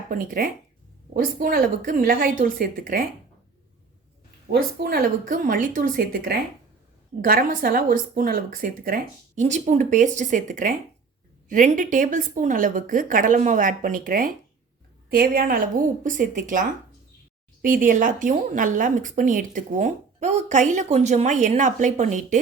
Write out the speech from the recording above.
பண்ணிக்கிறேன். ஒரு ஸ்பூன் அளவுக்கு மிளகாய் தூள் சேர்த்துக்கிறேன். ஒரு ஸ்பூன் அளவுக்கு மல்லித்தூள் சேர்த்துக்கிறேன். கரம் மசாலா ஒரு ஸ்பூன் அளவுக்கு சேர்த்துக்கிறேன். இஞ்சி பூண்டு பேஸ்ட்டு சேர்த்துக்கிறேன். 2 டேபிள் ஸ்பூன் அளவுக்கு கடலை மாவு ஆட் பண்ணிக்கிறேன். தேவையான அளவு உப்பு சேர்த்துக்கலாம். இப்போ இது எல்லாத்தையும் நல்லா மிக்ஸ் பண்ணி எடுத்துக்குவோம். இப்போ கையில் கொஞ்சமாக எண்ணெய் அப்ளை பண்ணிவிட்டு.